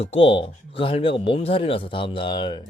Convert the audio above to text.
듣고 그 할매가 몸살이 나서 다음날.